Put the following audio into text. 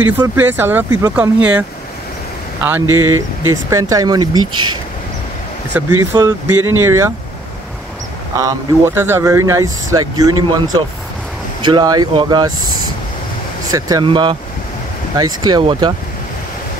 Beautiful place. A lot of people come here and they spend time on the beach. It's a beautiful bathing area. The waters are very nice, like during the months of July, August, September. Nice clear water.